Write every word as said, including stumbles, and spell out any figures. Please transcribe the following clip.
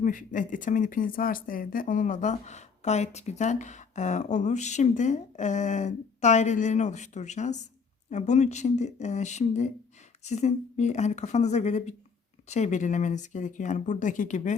Etamin ipiniz varsa evde onunla da gayet güzel e, olur. Şimdi e, dairelerini oluşturacağız. Bunun için de, e, şimdi sizin bir hani kafanıza göre bir şey belirlemeniz gerekiyor. Yani buradaki gibi.